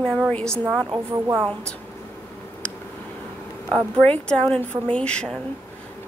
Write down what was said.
Memory is not overwhelmed. Break down information.